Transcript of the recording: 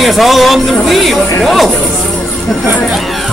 Us all on the way. Wow.